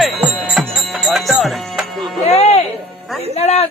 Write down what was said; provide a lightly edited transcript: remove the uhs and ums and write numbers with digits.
ஏய், என்னடா?